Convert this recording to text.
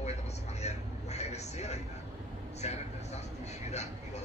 Way daba soconayaan, waxayna siinayaan saanada, rasaastii, shiidaalkii.